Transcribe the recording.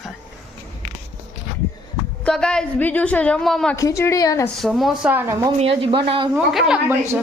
તો ગાઈઝ, બીજું છે જમવામાં ખીચડી અને સમોસા અને મમ્મી હજી બનાવે છે. કેટલાક બનશે?